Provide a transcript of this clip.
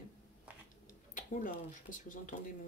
Oula, je sais pas si vous entendez mon...